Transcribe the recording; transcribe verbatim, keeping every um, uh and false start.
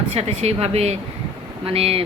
সাথে সেইভাবে মানে।